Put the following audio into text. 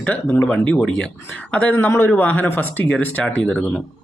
നിങ്ങൾ വണ്ടി ഓടിക്കുക. അതായത് നമ്മളൊരു വാഹനം first gear start ചെയ്തെടുക്കുന്നു.